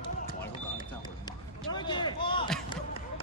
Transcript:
哇！你嗰間真係好撚慢。